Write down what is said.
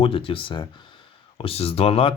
Ходять і все. Ось з 12.